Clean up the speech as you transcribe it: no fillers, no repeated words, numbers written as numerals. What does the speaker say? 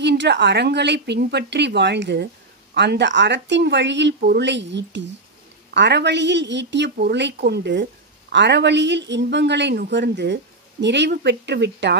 அறங்களைப் பின்பற்றி வாழ்ந்து அந்த அறத்தின் வழியில் பொருளை ஈட்டி, அறவழியில் ஈட்டிய பொருளைக் கொண்டு அறவழியில் இன்பங்களை நுகர்ந்து நிறைவு பெற்றுவிட்டால்.